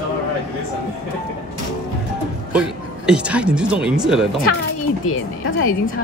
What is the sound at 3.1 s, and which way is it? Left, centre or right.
Speech, centre.